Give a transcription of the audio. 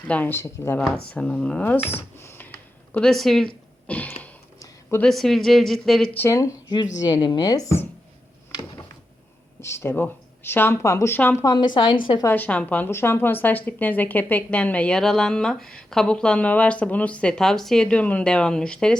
Bu da aynı şekilde balsamımız. Bu da sivilceli ciltler için yüz jelimiz. İşte bu. Şampuan. Bu şampuan mesela aynı sefer şampuan. Bu şampuan saç diplerinize kepeklenme, yaralanma, kabuklanma varsa bunu size tavsiye ediyorum. Bunun devamlı müşteri.